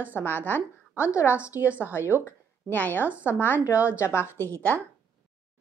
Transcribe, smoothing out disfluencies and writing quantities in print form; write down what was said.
समाधान, अन्तर्राष्ट्रिय सहयोग, न्याय, सम्मान र जवाफदेहिता।